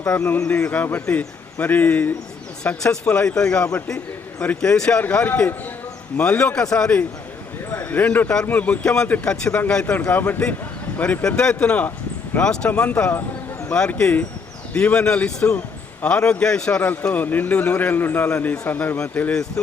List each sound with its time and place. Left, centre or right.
0.4 s speech: centre
2.6 s a man's voice: centre
7.7 s a man's voice: left